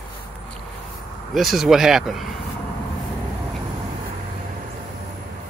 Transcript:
This is what happened.